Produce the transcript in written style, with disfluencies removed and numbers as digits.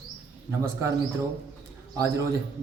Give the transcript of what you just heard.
નમસ્કાર મિત્રો, આજરોજ.